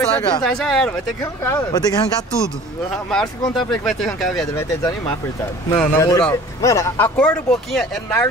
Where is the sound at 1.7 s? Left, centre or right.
Left.